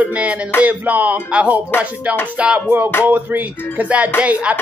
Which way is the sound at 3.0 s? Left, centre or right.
Centre.